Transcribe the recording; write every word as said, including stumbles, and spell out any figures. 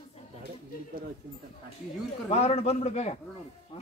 ಬಾ ಅರುಣ್, ಬಂದ್ಬಿಡು ಬೇಗ.